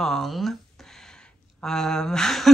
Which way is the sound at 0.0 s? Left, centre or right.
Centre.